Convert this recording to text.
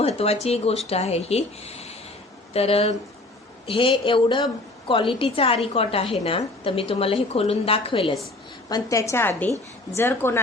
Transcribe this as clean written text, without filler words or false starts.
महत्त्वाची गोष्ट आहे ही. तर हे एवढं क्वालिटीचं आरीकॉट आहे ना, तर मी तुम्हाला हे खोलून दाखवेलच, पण त्याच्या आधी जर कोणा